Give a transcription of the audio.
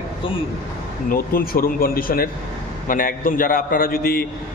একদম নতুন শোরুম কন্ডিশনের, মানে একদম যারা আপনারা যদি